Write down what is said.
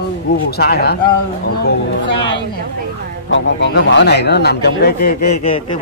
Vua Phù Sai hả? Ừ, vua Phù Sai nè. Còn cái vở này nó nằm trong cái.